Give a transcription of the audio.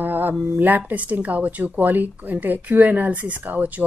Lab testing కావచ్చు, అంటే queue analysis కావచ్చు.